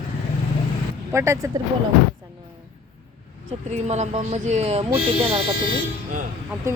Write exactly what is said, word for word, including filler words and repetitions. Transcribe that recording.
पटायचं तर बोला माणसानं. छत्री मला ब- म्हणजे मोठी देणार का तुम्ही? आणि तुम्ही?